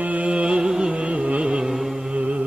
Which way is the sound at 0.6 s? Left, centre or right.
Centre.